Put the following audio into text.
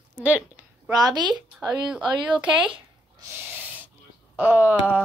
Robbie, are you okay?